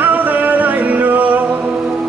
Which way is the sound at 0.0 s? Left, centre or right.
Right.